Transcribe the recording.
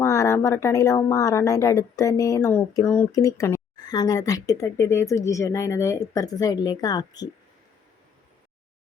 മാറാൻ പറഞ്ഞിട്ടാണെങ്കിൽ അവൻ മാറാണ്ട് അതിന്റെ അടുത്ത് തന്നെ നോക്കി നോക്കി നിൽക്കണേ. അങ്ങനെ തട്ടി തട്ടി ഇതേ സുജീഷേട്ടൻ അതിനത് ഇപ്പുറത്തെ സൈഡിലേക്ക് ആക്കി.